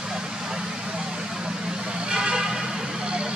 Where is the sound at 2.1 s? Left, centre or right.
Right.